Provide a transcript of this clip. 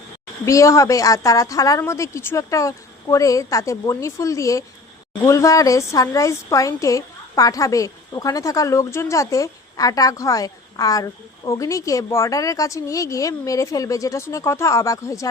বিয়ে হবে। আর তারা থালার মধ্যে কিছু একটা করে তাতে বন্নি ফুল দিয়ে গুলবাহারের সানরাইজ পয়েন্টে পাঠাবে, ওখানে থাকা লোকজন যাতে অ্যাটাক হয়, আর অগ্নিকে বর্ডারের কাছে নিয়ে গিয়ে মেরে ফেলবে। যেটা শুনে কথা অবাক হয়েছে।